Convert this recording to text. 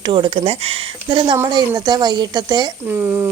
കൊടുക്കുന്നത്. അന്നേരം നമ്മുടെ ഇന്നത്തെ വൈകിട്ടത്തെ.